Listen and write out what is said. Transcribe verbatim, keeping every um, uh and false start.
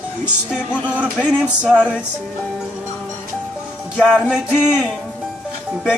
İşte budur benim servetim. Gelmedin.